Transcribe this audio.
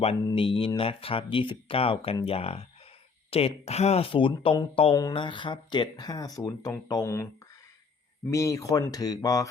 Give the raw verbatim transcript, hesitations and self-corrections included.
วันนี้นะครับ ยี่สิบเก้า กันยา เจ็ดห้าศูนย์ ตรงๆนะครับ เจ็ดห้าศูนย์ ตรงๆ มีคนถือบอ